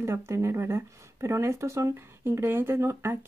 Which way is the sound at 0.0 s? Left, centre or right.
Right.